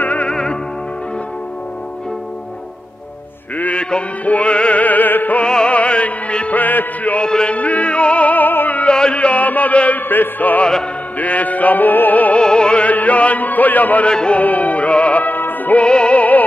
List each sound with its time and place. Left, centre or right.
0.0 s music: left
4.2 s music: left
4.8 s music: left
5.7 s music: left
7.2 s music: left
7.5 s music: left
8.8 s chant: left
9.2 s music: left
12.4 s music: left
12.8 s music: left
14.0 s music: left
14.4 s music: left
15.8 s music: left
16.2 s music: left